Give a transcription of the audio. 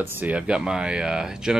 Let's see, I've got my